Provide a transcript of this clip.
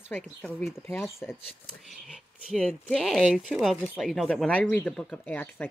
This way I can still read the passage. Today, too, I'll just let you know that when I read the book of Acts, I